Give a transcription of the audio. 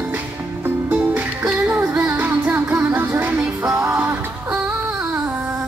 'Cause you know it's been a long time coming, don't you let me fall.